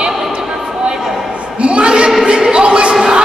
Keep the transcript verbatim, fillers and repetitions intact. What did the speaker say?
Bringt immer Freude. Marriage bring always.